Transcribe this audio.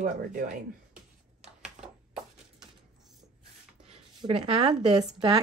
What we're doing. We're gonna add this back.